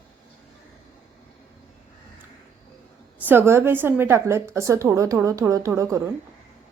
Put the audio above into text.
सगळं बेसन मी टाकलं असं थोडं थोडं थोडं थोडं करून.